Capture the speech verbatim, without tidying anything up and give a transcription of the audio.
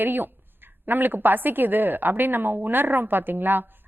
தெரியும் நம்மளுக்கு பசிக்குது அப்படின்னு நம்ம உணர்றோம் பார்த்தீங்களா?